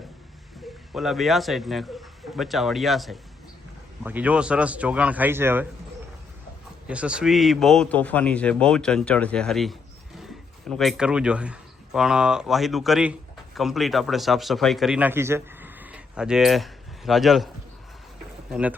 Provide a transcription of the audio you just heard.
ઓલા બે આ સાઈડ ને બચ્ચાવાળી આ સાઈડ. બાકી જો સરસ ચોગાણ ખાય છે હવે. યશસ્વી બહુ તોફાની છે, બહુ ચંચળ છે હરી, એનું કંઈક કરવું જોઈએ. પણ વાહિદું કરી કમ્પ્લીટ આપણે સાફ સફાઈ કરી નાખી છે. આજે રાજલ એને.